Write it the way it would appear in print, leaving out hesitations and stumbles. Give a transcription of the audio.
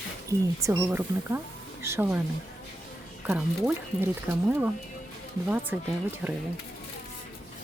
І цього виробника шалений карамболь, рідке мило 29 гривень.